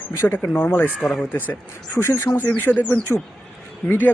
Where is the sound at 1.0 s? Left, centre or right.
Centre.